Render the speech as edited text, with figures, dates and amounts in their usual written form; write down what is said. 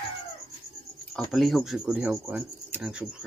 Oh, palihog sad ko diha og kuan kanang subscribe.